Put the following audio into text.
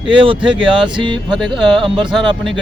ایہہ اوتھے گیا سی فتح امرتسر اپنی۔